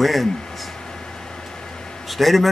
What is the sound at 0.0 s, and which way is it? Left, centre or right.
Speech, centre.